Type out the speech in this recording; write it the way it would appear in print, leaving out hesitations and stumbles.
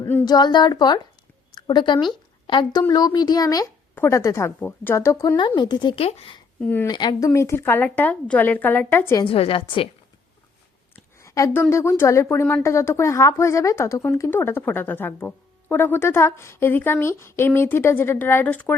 জল দেওয়ার পর ওটাকে আমি একদম লো মিডিয়ামে ফোটাতে থাকবো, যতক্ষণ না মেথি থেকে একদম মেথির কালারটা, জলের কালারটা চেঞ্জ হয়ে যাচ্ছে। একদম দেখুন জলের পরিমাণটা যতক্ষণ হাফ হয়ে যাবে ততক্ষণ কিন্তু ওটাতে ফোটাতে থাকবো। ওটা হতে থাক, এদিকে আমি এই মেথিটা যেটা ড্রাই রোস্ট করে